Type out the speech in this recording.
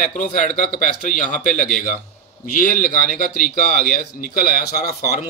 Microfarad का capacitor यहाँ पे लगेगा। ये लगाने का तरीका आ गया, निकल आया सारा फार्मूला।